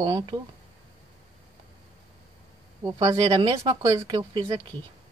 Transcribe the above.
Ponto. Vou fazer a mesma coisa que eu fiz aqui.